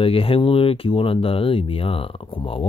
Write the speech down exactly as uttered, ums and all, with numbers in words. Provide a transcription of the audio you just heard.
너에게 행운을 기원한다는 의미야. 고마워.